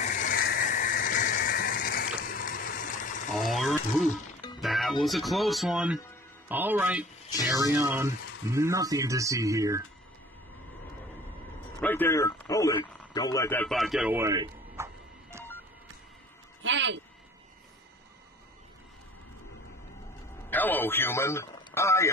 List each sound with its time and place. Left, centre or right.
0.0 s a sound: left
3.3 s a sound: centre
4.6 s music: centre
5.0 s speech: centre
11.8 s speech: centre
16.6 s speech: right
20.4 s a man's voice: centre